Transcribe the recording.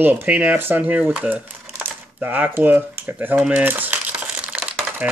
Little paint apps on here with the aqua, got the helmet.